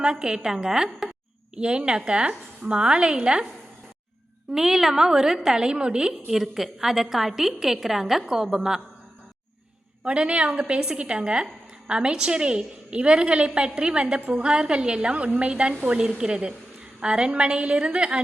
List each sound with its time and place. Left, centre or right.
0.0 s a woman's voice: centre
4.5 s a woman's voice: centre
10.0 s a woman's voice: right